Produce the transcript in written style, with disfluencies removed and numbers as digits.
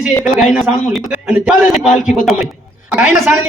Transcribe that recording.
છે એ પેલા ગાયના સાણનું લીપણ અને ત્યારબાદ જ પાલખી બતાવવામાં. ગાયના સાણની.